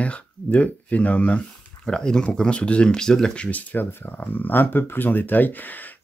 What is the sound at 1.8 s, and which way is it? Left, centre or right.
Speech, centre.